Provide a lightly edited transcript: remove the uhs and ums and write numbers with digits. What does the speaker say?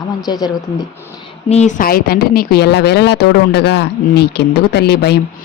మంచే జరుగుతుంది. నీ సాయి తండ్రి నీకు ఎల్లవేళలా తోడు ఉండగా నీకెందుకు తల్లి భయం?